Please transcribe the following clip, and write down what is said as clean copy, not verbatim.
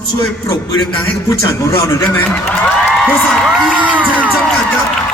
ช่วยปรบมือดังๆให้กับผู้จัดของเราหน่อยได้ไหม บริษัทอีเวนต์จำกัดครับ